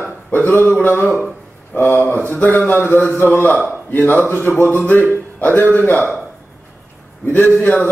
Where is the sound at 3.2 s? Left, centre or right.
Left.